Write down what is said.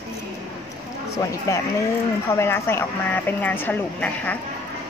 ส่วนอีกแบบนึงพอเวลาใส่ออกมาเป็นงานฉลุนะคะ